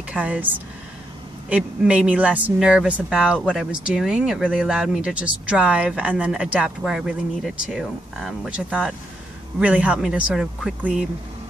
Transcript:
Because it made me less nervous about what I was doing. It really allowed me to just drive and then adapt where I really needed to, which I thought really helped me to sort of quickly